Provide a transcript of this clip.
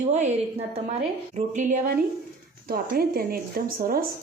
હોય એ રીતના તમારે રોટલી લેવાની. તો આપણે તેને એકદમ સરસ.